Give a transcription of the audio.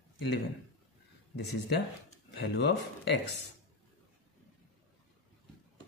11. This is the value of x.